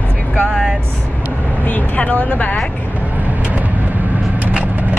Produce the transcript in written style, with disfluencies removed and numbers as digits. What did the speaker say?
So we've got the kennel in the back.